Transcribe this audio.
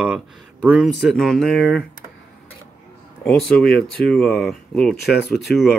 Brooms sitting on there. Also, we have two little chests with two